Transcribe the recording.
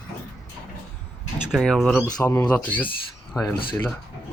Çıkan yavruları bu salmamıza atacağız. Hayırlısıyla.